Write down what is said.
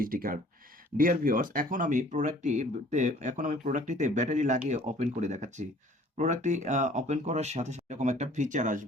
HD card. Dear viewers, এখন আমি প্রোডাক্টটিতে battery লাগিয়ে ওপেন করে দেখাচ্ছি। প্রোডাক্টটি ওপেন করার সাথে সাথে এরকম একটা ফিচার আসবে।